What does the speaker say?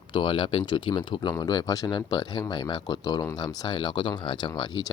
ตัวแล้วเป็นจุดที่มันทุบลงมาด้วย เพราะฉะนั้นเปิดแท่งใหม่มากดตัวลงทำไส้เราก็ต้องหาจังหวะที่จะ